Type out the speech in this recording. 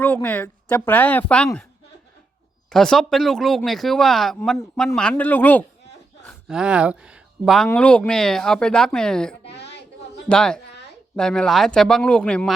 ลูกเนี่ยจะแปลให้ฟัง ถ้าซบเป็นลูกๆนี่คือว่ามันหมานเป็นลูกๆบางลูกนี่เอาไปดักนี่ ได้ไม่หลาย แต่บางลูกนี่หม